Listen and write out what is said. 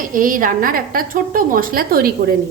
এই রান্নার একটা ছোট্ট মশলা তৈরি করে নিই।